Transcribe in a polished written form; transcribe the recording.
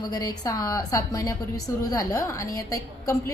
वगैरे एक 6-7 महिन्यापूर्वी सुरू झालं आणि आता एक कंप्लीट.